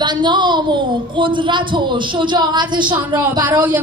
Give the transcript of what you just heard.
و نام و قدرت و شجاعتشان را برای.